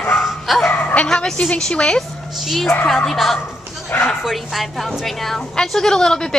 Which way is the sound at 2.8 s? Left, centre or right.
Centre.